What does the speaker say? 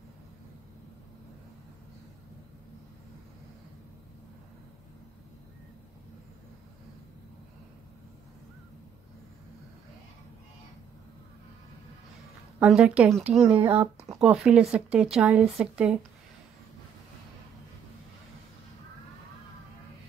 अंदर कैंटीन है, आप कॉफ़ी ले सकते हैं, चाय ले सकते हैं।